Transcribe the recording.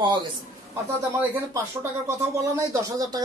পাওয়া গেছে। অর্থাৎ আমার এখানে 500 টাকার কথাও বলা নাই, 10,000 টাকা।